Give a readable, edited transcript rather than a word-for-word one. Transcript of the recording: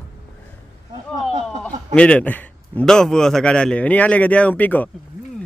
Miren, dos pudo sacar Ale. Vení, Ale, que te haga un pico.